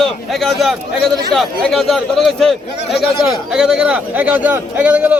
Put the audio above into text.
1000, 1000 টাকা, 1000 কত গেছে? 1000, 1000 টাকা, 1000, 1000 গেল।